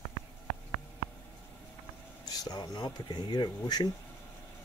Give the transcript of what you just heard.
Starting up, I can hear it whooshing.